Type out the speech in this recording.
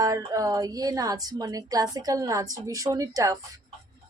আর ইয়ে নাচ মানে ক্লাসিক্যাল নাচ ভীষণই টাফ।